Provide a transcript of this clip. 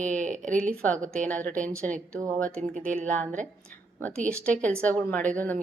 Relief ಆಗುತ್ತೆ. ಏನಾದರೂ tension ಇತ್ತು ಅವತ್ತಿನ ಇಲ್ಲ ಅಂದರೆ, ಮತ್ತು ಎಷ್ಟೇ ಕೆಲಸಗಳು ಮಾಡಿದ್ರು ನಮಗೆ.